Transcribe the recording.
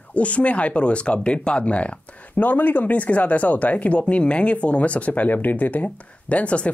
उसमें हाइपरओएस का अपडेट बाद में आया। नॉर्मली कंपनीज के साथ ऐसा होता है कि वो अपनी महंगे फोनों में सबसे पहले अपडेट देते हैं, then सस्ते।